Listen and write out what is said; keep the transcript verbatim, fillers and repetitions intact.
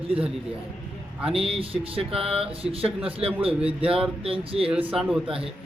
बदली झालेली आहे आणि शिक्षका शिक्षक नसल्यामुळे विद्यार्थ्यांची हेळसांड होत आहे.